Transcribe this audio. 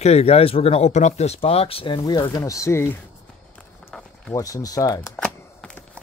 Okay, you guys, we're going to open up this box and we are going to see what's inside.